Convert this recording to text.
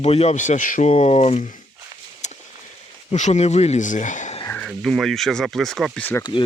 Боявся, що не вилізе. Думаю, ще заплеска після.